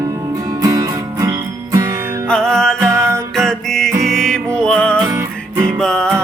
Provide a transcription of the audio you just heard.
Alang kanimo ang.